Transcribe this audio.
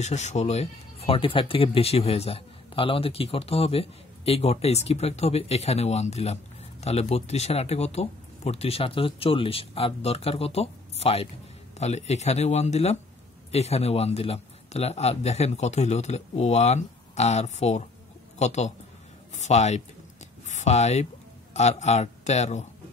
16-য় 45 থেকে বেশি হয়ে যায়। তাহলে আমাদের কি করতে হবে? এই ঘরটা স্কিপ রাখতে হবে, এখানে 1 দিলাম। তাহলে 32-এর 8-এ কত? 32 8 40, আর দরকার কত? 5। তাহলে এখানে 1 দিলাম, এখানে 1 দিলাম। তাহলে আর দেখেন কত হইলো, তাহলে 1 আর 4 কত? 5, 5 আর 8 13।